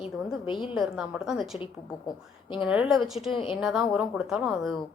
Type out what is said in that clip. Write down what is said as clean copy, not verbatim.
இது வந்து வெயிலில் இருந்தால் மட்டும் தான் அந்த செடி பூ பூக்கும். நீங்கள் நிழலில் வச்சுட்டு என்ன தான் உரம் கொடுத்தாலும் அது.